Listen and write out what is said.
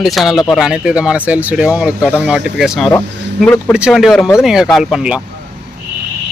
சேனலில் போகிற அனைத்து விதமான சேல்ஸ் வீடியோவும் உங்களுக்கு தொடர்ந்து நோட்டிஃபிகேஷன் வரும். உங்களுக்கு பிடிச்ச வண்டி வரும்போது நீங்கள் கால் பண்ணலாம்.